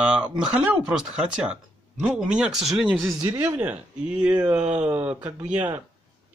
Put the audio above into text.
На халяву просто хотят. Ну, у меня, к сожалению, здесь деревня, и как бы я.